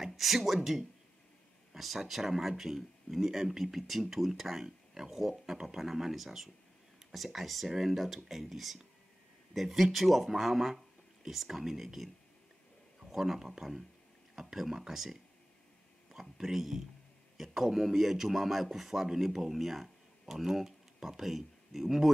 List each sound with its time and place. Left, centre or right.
0.0 s speech: centre
13.1 s speech: centre